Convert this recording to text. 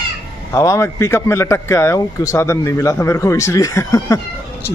हवा में पिकअप में लटक के आया हूँ, क्यों साधन नहीं मिला था मेरे को इसलिए।